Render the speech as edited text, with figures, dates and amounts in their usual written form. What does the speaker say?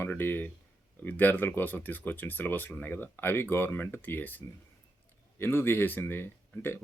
రెడ్డి విద్యార్థుల కోసం తీసుకొచ్చిన సిలబస్లు ఉన్నాయి కదా, అవి గవర్నమెంట్ తీసేసింది. ఎందుకు తీసేసింది అంటే